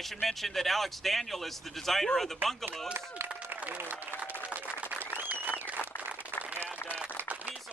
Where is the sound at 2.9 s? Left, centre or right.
Right.